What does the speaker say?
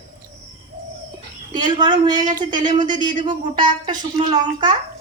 তেল গরম হয়ে গেছে, তেলের মধ্যে দিয়ে দেবো গোটা একটা শুকনো লঙ্কা।